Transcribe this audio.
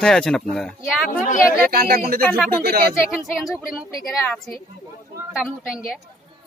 কোথায় আছেন আপনারা? এখন কান্দাকুন্ডিতে যেখানে সেখানে ঝুপড়ি মুপড়ি করে আছে তাম্বু টাঙ্গে।